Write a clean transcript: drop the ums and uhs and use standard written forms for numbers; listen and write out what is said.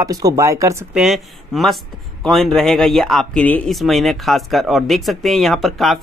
आप इसको बाय कर सकते हैं, मस्त कॉइन रहेगा ये आपके लिए इस महीने खासकर। और देख सकते हैं यहाँ पर काफी।